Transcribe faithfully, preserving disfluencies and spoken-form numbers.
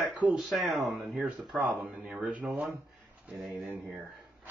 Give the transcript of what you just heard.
That cool sound, and here's the problem. In the original one, it ain't in here.